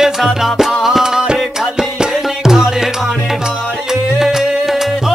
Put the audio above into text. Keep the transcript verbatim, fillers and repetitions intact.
सदा पार कलिए नी काले बाणे वालिए।